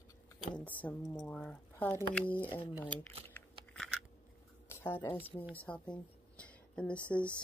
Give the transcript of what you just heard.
And some more putty, and my cat Esme is helping. And this is